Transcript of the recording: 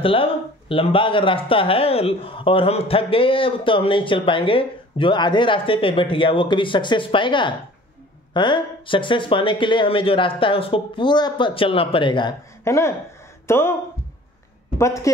मतलब लंबा अगर रास्ता है और हम थक गए तो हम नहीं चल पाएंगे। जो आधे रास्ते पे बैठ गया वो कभी सक्सेस पाएगा? हाँ, सक्सेस पाने के लिए हमें जो रास्ता है उसको पूरा चलना पड़ेगा, है ना। तो पथ के।